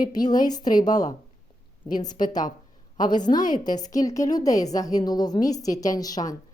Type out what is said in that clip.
Шипіла і стрибала. Він спитав: "А ви знаєте, скільки людей загинуло в місті Тяньшань?"